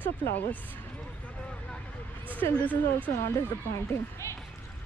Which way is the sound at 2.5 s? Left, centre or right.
Left.